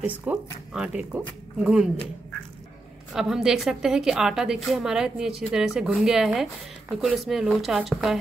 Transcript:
इसको आटे को गूंद लें। अब हम देख सकते हैं कि आटा देखिए हमारा इतनी अच्छी तरह से गूंद गया है, बिल्कुल इसमें लोच आ चुका।